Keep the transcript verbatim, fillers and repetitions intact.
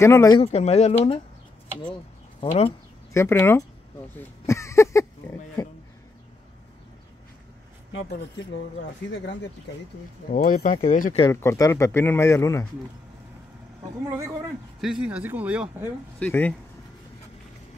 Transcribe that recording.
¿Qué no le dijo que en media luna? No. ¿O no? ¿Siempre no? No, sí. No, pero lo, así de grande picadito. Oh, yo pensaba que había dicho que el cortar el pepino en media luna. No. ¿O cómo lo dijo, Abraham? Sí, sí, así como lo lleva. ¿Así va? Sí. Sí.